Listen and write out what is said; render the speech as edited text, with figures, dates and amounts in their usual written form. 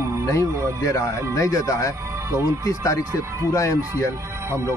नहीं दे रहा है, नहीं देता है, तो 29 तारीख से पूरा MCL हम लोग।